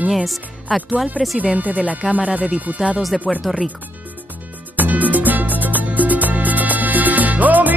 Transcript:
Actual presidente de la Cámara de Diputados de Puerto Rico.